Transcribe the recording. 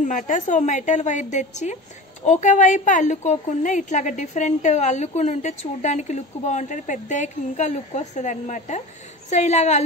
అనమాట. So metal wire తెచ్చి ఒకవైపు అల్లుకోకుండా ఇట్లాగా డిఫరెంట్ అల్లుకుని ఉంటే చూడడానికి లుక్ బాగుంటుంది, పెద్ద ఇంకా లుక్ వస్తుంది అనమాట. సో ఇలాగ.